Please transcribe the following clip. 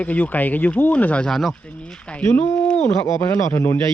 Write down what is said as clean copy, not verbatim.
ก็อยู่ไกลก็อยู่พูนนะสาวอีสานเนาะ จะมีไก่ อยู่นู่นครับออกไปข้างนอกถนนใหญ่